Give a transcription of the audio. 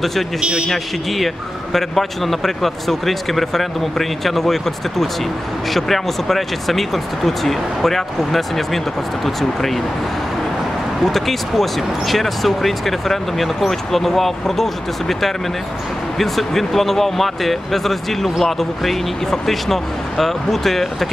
До сьогоднішнього дня ще діє, передбачено, наприклад, всеукраїнським референдумом прийняття нової Конституції, що прямо суперечить самій Конституції, порядку внесення змін до Конституції України. У такий спосіб, через всеукраїнський референдум Янукович планував продовжити собі терміни, він планував мати безроздільну владу в Україні і фактично бути таким.